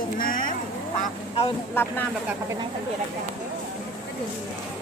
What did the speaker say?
น้ำตักเอารับน้ำแล้วก็เขาไปนั่งสังเกตอาการเด้อ